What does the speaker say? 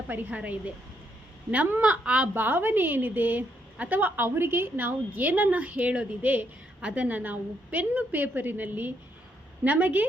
ಪರಿಹಾರ ಇದೆ. ನಮ್ಮ ಆ ಭಾವನೆ ಏನಿದೆ ಅಥವಾ ಅವರಿಗೆ ನಾವು ಏನನ್ನು ಹೇಳೋದಿದೆ, ಅದನ್ನು ನಾವು ಪೆನ್ನು ಪೇಪರಿನಲ್ಲಿ ನಮಗೆ.